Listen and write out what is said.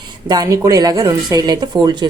దాన్ని కూడా ఇలాగ రెండు సైడ్లు అయితే ఫోల్డ్.